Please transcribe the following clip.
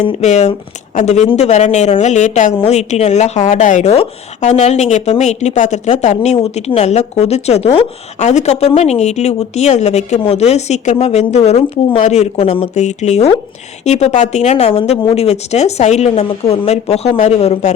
அந்த வெந்து வர நேரம்லாம் லேட் ஆகும்போது இட்லி நல்லா ஹார்டாகிடும். அதனால நீங்கள் எப்போவுமே இட்லி பாத்திரத்தில் தண்ணி ஊற்றிட்டு நல்லா கொதிச்சதும் அதுக்கப்புறமா நீங்கள் இட்லி ஊற்றி அதில் வைக்கும் போது சீக்கிரமாக வெந்து வரும், பூ மாதிரி இருக்கும் நமக்கு இட்லியும். இப்போ பார்த்தீங்கன்னா நான் வந்து மூடி வச்சுட்டேன். சைடில் நமக்கு ஒரு மாதிரி புகை மாதிரி வரும்.